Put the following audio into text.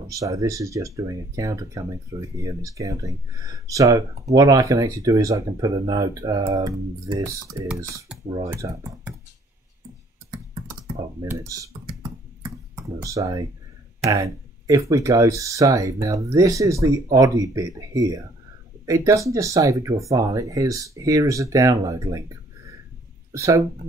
So this is just doing a counter coming through here and it's counting. So what I can actually do is I can put a note, this is Writeup of minutes, we'll say. And if we go save, now this is the oddie bit here. It doesn't just save it to a file, it has, here is a download link. So